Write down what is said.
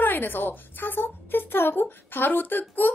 오프라인에서 사서 테스트하고 바로 뜯고.